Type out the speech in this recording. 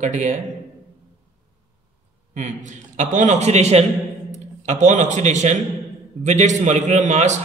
Cut गया है। Upon oxidation with its molecular mass.